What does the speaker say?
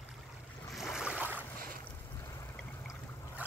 (no speech)